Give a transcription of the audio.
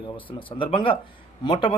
వస్తున్న సందర్భంగా మొట్టమొదటి.